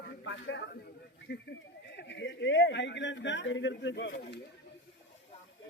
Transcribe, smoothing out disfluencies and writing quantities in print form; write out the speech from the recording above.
ऐकलं ना?